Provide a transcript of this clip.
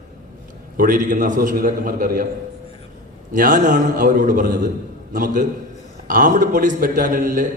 ഇവിടെ ഇരിക്കുന്ന അസോസിയേഷൻ നേതാക്കന്മാർക്കറിയാം, ഞാനാണ് അവരോട് പറഞ്ഞത് നമുക്ക് ആംഡ് പോലീസ് ബറ്റാലിയനിലെ